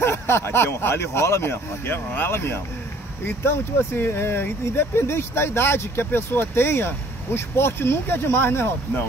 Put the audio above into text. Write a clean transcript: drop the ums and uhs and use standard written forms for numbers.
Aqui é um rally rola mesmo, aqui é rala mesmo. Então, tipo assim, independente da idade que a pessoa tenha, o esporte nunca é demais, né, Robson? Não,